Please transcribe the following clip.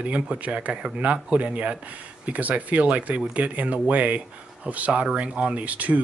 The input jack I have not put in yet because I feel like they would get in the way of soldering on these two.